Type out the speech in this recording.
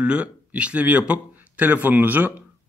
İşlevi yapıp telefonunuzu